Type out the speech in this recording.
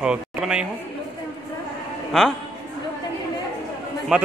और क्या बनाई हो? हाँ।